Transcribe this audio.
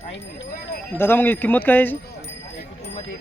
दादा, मग किंमत काय आहे याची?